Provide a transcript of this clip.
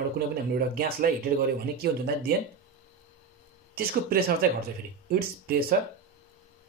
कुनै पनि हामीले एउटा ग्यासलाई हिटेड गऱ्यो भने के हुन्छ भन्दा then त्यसको प्रेसर चाहिँ घट्छ फेरि, it's pressure.